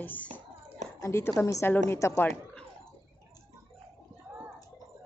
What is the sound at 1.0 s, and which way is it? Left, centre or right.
A woman's voice, left.